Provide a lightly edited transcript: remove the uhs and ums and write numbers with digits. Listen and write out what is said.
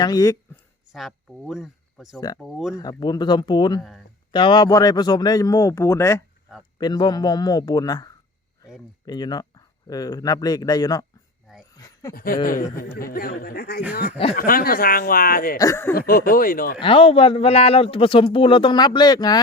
ยังอีก ฉาบปูน ผสมปูน ฉาบปูน ผสมปูน แต่ว่าบ่ได้ผสมเด้ โม่ปูนเด้ ครับ เป็นบ่ โม่ปูนนะ เป็น เป็นอยู่เนาะ เออ นับเลขได้อยู่เนาะ ได้ เออ เจ้าก็ได้เนาะ มาสร้างว่าแท้ โอ้ยเนาะ เอ้า เวลาเราผสมปูนเราต้องนับเลขไง